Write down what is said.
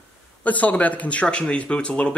Let's talk about the construction of these boots a little bit.